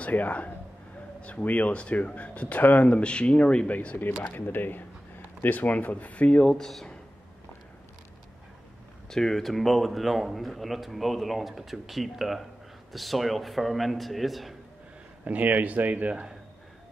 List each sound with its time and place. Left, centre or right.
0.0 s speech: left
6.5 s speech: centre
9.1 s speech: centre
15.2 s speech: right
16.1 s speech: centre